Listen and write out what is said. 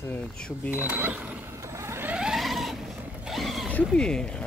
Should be.